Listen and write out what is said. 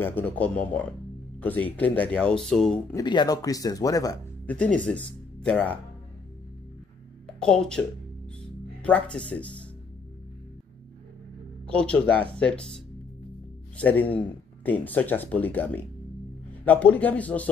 We are going to call Mormon because they claim that they are also, maybe they are not Christians, whatever. The thing is this, there are cultures, practices, cultures that accept certain things such as polygamy. Now, polygamy is not